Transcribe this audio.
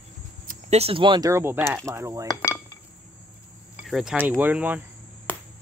This is one durable bat, by the way. For a tiny wooden one.